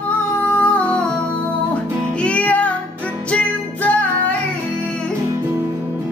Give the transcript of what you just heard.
Yang kucintai.